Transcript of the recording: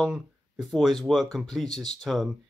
Long before his work completes its term,